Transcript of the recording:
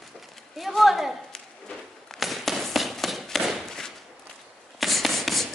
Hie, Rode.